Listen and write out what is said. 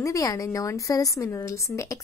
എന്നിവയാണ് non ferrous മിനറൽസിന്റെ.